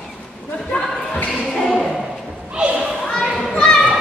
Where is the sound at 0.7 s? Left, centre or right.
Left.